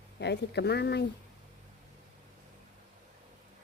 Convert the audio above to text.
เดี๋ยวไอ้ทิดกับมาใหม่